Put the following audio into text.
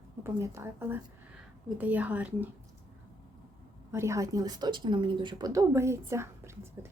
Не пам'ятаю, але видає гарні варігатні листочки, вона мені дуже подобається. В принципі,